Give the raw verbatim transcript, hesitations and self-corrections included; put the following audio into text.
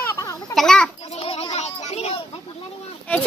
चलना।